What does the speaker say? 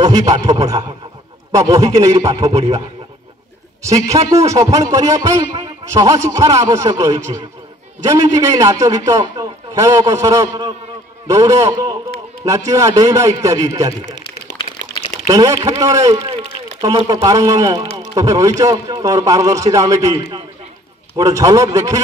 ବହି ପାଠ ପଢ଼ା ବା ବହିକି ନେଇକି ପାଠ ପଢ଼ିବା। ଶିକ୍ଷାକୁ ସଫଳ କରିବା ପାଇଁ ସହଶିକ୍ଷାର ଆବଶ୍ୟକ ରହିଛି, ଯେମିତିକି ଏଇ ନାଚ ଗୀତ, ଖେଳ କସରତ, ଦୌଡ଼, ନାଚିବା, ଡେଇଁବା ଇତ୍ୟାଦି ଇତ୍ୟାଦି। ତେଣୁ ଏ କ୍ଷେତ୍ରରେ ତମର ତ ପାରଙ୍ଗମ ତମେ ରହିଛ, ତମର ପାରଦର୍ଶିତା ଆମେ ଏଠି ଗୋଟେ ଝଲକ ଦେଖିଲୁ।